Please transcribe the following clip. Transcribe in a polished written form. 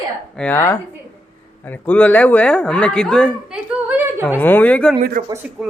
હા, અને કુલર લાવ્યું હે, અમને કીધું. હું એ ગયો ને મિત્રો, પછી કુલર.